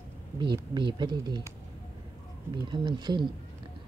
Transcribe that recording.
บีบให้ดีๆ บีบให้มันขึ้น